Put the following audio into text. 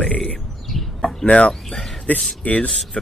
Now, this is for